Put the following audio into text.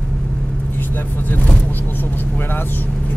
Isto deve fazer uns consumos porreiraços.